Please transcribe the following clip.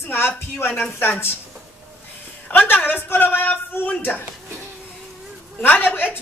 Singaphiwa namhlanje. Abantwana besikolo bayafunda ngale.